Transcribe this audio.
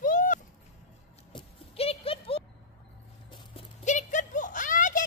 Boy. Get it, good boy. Get it, good boy. Ah, I can't.